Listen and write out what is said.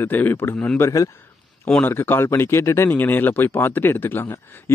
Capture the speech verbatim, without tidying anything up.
தேவைப்படும் நண்பர்கள் ஓனருக்கு கால் பண்ணி கேட்டுட்டு நீங்கள் நேரில் போய் பார்த்துட்டு எடுத்துக்கலாங்க.